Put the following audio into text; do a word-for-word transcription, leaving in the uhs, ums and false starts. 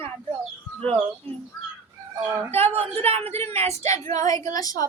Draw. Draw. তো বন্ধুরা, আমাদের ম্যাচটা ড্র হয়ে গেল সব।